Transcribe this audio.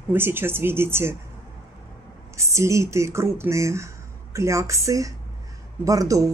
Вы сейчас видите слитые крупные кляксы бордового.